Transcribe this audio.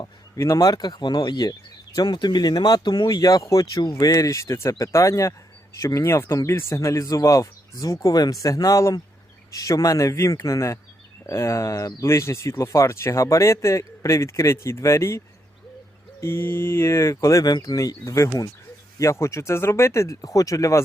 В іномарках воно є. В цьому автомобілі нема, тому я хочу вирішити це питання, щоб мені автомобіль сигналізував звуковим сигналом, що в мене ввімкнене ближнє світло фар чи габарити при відкритій двері і коли вимкнений двигун. Я хочу це зробити, хочу для вас.